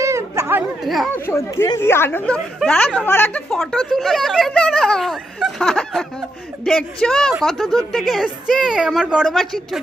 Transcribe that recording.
প্রাণটা সত্যি কি আনন্দ। দাঁড়া, তোমার একটা ফটো তুলি আগে, দাঁড়াও। দেখছো কত দূর থেকে এসছে আমার বড় মাসির ছোট।